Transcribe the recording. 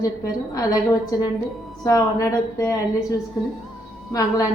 చెప్పారు. అలాగే వచ్చానండి. సోమవారం నాడు వస్తే అన్నీ చూసుకుని మంగళ.